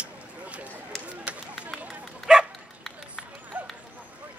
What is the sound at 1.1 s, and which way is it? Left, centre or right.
Run, right.